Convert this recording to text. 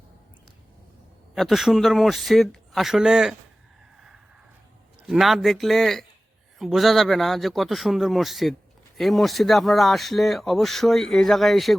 এত সুন্দর মসজিদ আসলে না দেখলে বোঝা যাবে না যে কত সুন্দর মসজিদ। এই মসজিদে আপনারা আসলে অবশ্যই এই জায়গায় এসে।